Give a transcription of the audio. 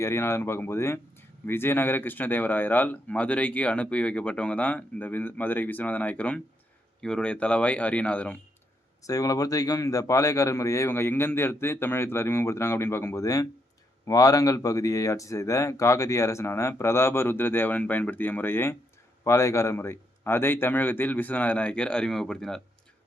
அரியநாதன் பார்க்கும்போது விஜயநகர கிருஷ்ணதேவராயரால் மதுரைக்கு அனுப்பி வைக்கப்பட்டவங்க தான் இந்த மதுரை விஸ்வநாத நாயக்கரும் இவருடைய தளவாய் அரியநாதரும். ஸோ இவங்களை பொறுத்த வரைக்கும் இந்த பாளையக்காரர் முறையை இவங்க எங்கேருந்து எடுத்து தமிழகத்தில் அறிமுகப்படுத்துகிறாங்க அப்படின்னு பார்க்கும்போது வாரங்கல் பகுதியை ஆட்சி செய்த காகதிய அரசனான பிரதாப ருத்ரதேவன் பயன்படுத்திய முறையே பாளையக்காரர் முறை. அதை தமிழகத்தில் விஸ்வநாத நாயக்கர் அறிமுகப்படுத்தினார்.